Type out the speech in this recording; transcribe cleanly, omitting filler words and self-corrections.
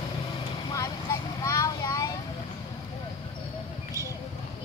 ម៉ែវាដេញក្រោយឯង។